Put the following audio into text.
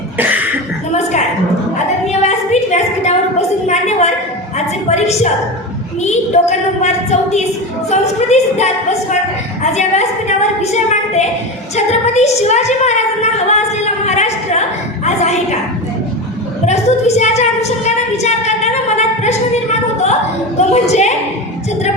नमस्कार. आदरणीय व्यासपीठ, व्यासपीठावर उपस्थित मान्यवर, आजचे परीक्षक, मी टोकन नंबर 34 संस्कृती सिद्धार्थ बसवंत आज या व्यासपीठावर विषय मांडते, छत्रपती शिवाजी महाराजांना हवा असलेला महाराष्ट्र आज आहे का? प्रस्तुत विषयाच्या अनुषंगाने विचार करताना मनात प्रश्न निर्माण होतो, तो म्हणजे छत्रपती.